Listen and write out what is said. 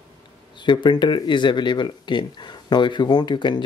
So your printer is available again. Now if you want, you can